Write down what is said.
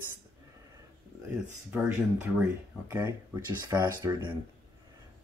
It's version 3, okay, which is faster than